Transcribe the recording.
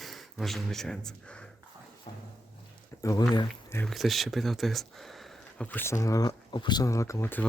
Można myć ręce. Ogólnie, jakby ktoś się pytał, to jest opuszczona lokomotywa.